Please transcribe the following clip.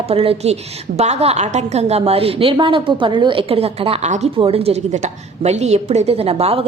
పనులకి బాగా ఆటంకంగా మారి నిర్మాణపు పనులు ఎక్కడికక్కడ ఆగిపోవడం జరిగిందట. మళ్ళీ ఎప్పుడైతే తన బావ